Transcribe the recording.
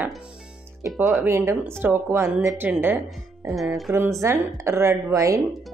ഇപ്പോൾ വീണ്ടും സ്റ്റോക്ക് വന്നിട്ടുണ്ട്. Crimson red wine.